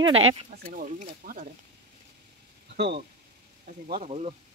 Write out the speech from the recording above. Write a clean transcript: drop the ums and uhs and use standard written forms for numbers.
Nó đẹp. Lá sen nó bự, nó đẹp quá trời đẹp. Lá sen quá trời bự luôn.